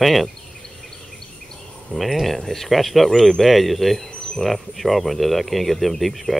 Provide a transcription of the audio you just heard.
Pan. Man, it's scratched up really bad, you see. When I sharpened it, I can't get them deep scratches.